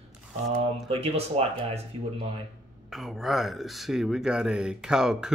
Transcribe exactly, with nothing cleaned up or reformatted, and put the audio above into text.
Um, but give us a like, guys, if you wouldn't mind. All right, let's see. We got a Kyle.